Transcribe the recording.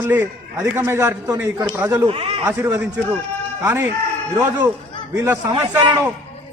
మళ్ళీ అధిక మెజారిటీతోని ఇక్కడ ప్రజలు ఆశీర్వదించారు. కానీ ఈరోజు వీళ్ళ సమస్యలను